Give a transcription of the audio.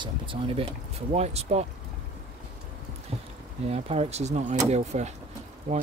Up a tiny bit for white spot. Yeah, Parex is not ideal for white.